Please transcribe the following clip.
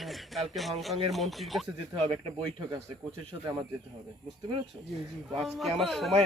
কালকে হংকং এর মন্ত্রীর কাছে যেতে হবে, একটা বৈঠক আছে, কোচের সাথে আমার যেতে হবে, বুঝতে পেরেছো? তো আজকে আমার সময়।